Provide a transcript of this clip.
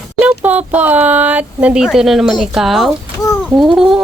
Hello, Popot! Nandito na naman ikaw. Oo.